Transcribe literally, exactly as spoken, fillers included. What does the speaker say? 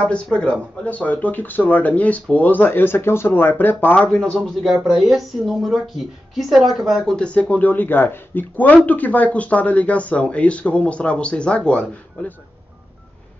Para esse programa. Olha só, eu tô aqui com o celular da minha esposa, esse aqui é um celular pré-pago e nós vamos ligar para esse número aqui. O que será que vai acontecer quando eu ligar? E quanto que vai custar a ligação? É isso que eu vou mostrar a vocês agora. Olha só.